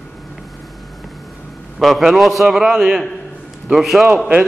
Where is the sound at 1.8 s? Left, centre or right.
Centre.